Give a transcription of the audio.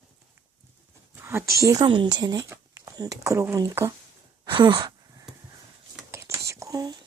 아, 뒤에가 문제네. 근데 그러고 보니까 이렇게 해주시고.